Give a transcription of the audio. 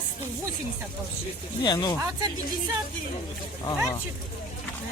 180 вообще. Ні, ну, А це 50 і перчик.